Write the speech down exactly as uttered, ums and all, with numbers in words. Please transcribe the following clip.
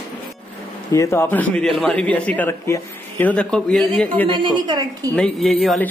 ये तो आपने मेरी अलमारी भी ऐसी कर रखी है। ये तो देखो, ये ये ये देखो, मैंने नहीं कर रखी। नहीं, ये ये वाली।